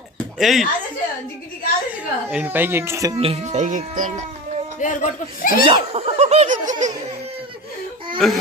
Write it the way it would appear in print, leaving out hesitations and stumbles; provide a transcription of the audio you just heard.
ఏయ్, నేను పైకి ఎక్కుతాను, పైకి ఎక్కుతాను.